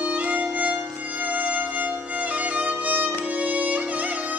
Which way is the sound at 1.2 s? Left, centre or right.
Right.